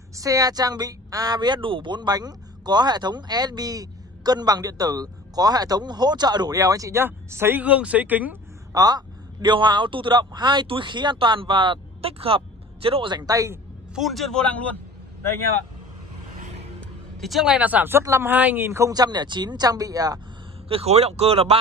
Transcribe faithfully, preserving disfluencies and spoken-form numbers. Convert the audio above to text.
Xe trang bị a bê ét đủ bốn bánh, có hệ thống e ét pê cân bằng điện tử, có hệ thống hỗ trợ đổ đèo anh chị nhá, sấy gương sấy kính. Đó, điều hòa auto tự động, hai túi khí an toàn và tích hợp chế độ rảnh tay full trên vô lăng luôn. Đây anh em ạ. Thì chiếc này là sản xuất năm hai nghìn không trăm lẻ chín, trang bị cái khối động cơ là ba.